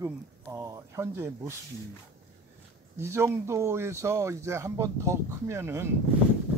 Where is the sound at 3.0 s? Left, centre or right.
Centre.